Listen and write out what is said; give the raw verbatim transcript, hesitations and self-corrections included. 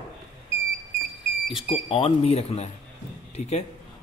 इसको ऑन भी रखना है, ठीक है।